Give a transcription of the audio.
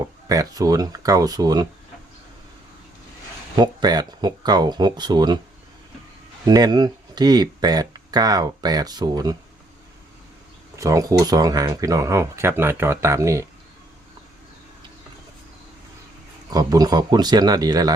80 90 68 69 60 เน้นที่ 89 80 สองคู่สองหางพี่น้องเฮาแคปหน้าจอตามนี้ ขอบบุญขอบคุณเซียนหน้าดีหลายๆ